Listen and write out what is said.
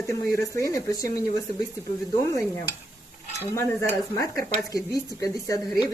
Мої рослини, пиши мені в особисті повідомлення. У мене зараз мед карпатський 250 гривень.